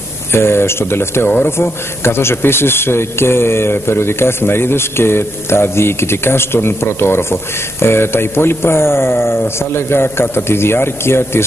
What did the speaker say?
Στον τελευταίο όροφο, καθώς επίσης και περιοδικά εφημερίδες και τα διοικητικά στον πρώτο όροφο. Τα υπόλοιπα θα έλεγα κατά τη διάρκεια της